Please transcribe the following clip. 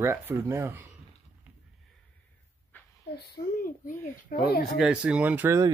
Rat food now. There's so many blankets. Well, you guys seen one trailer?